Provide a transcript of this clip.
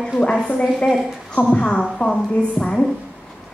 To isolated compound from this plant.